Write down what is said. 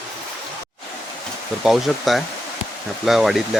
तर पाहू शकताय आपल्या वाडीतल्या.